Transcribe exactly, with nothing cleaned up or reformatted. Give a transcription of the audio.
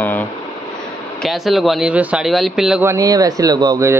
कैसे लगवानी है? साड़ी वाली पिन लगवानी है या वैसे लगवाओगे?